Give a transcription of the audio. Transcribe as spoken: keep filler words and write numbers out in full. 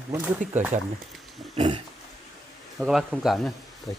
Vẫn cứ thích cởi trần này. Các bác thông cảm nhé. Cởi.